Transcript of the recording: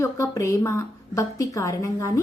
యొక్క ప్రేమ భక్తి కారణంగానే.